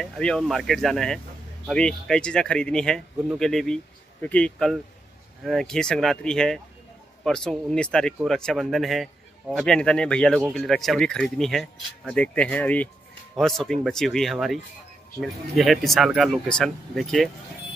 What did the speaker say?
अभी और मार्केट जाना है, अभी कई चीज़ें खरीदनी है गुन्नू के लिए भी, क्योंकि कल घी संक्रांति है, परसों 19 तारीख को रक्षाबंधन है। और अभी अनिता ने भैया लोगों के लिए रक्षा भी खरीदनी है। देखते हैं, अभी बहुत शॉपिंग बची हुई है हमारी। यह है पिछाल का लोकेशन, देखिए।